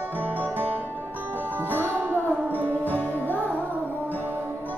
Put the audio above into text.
I'm going home.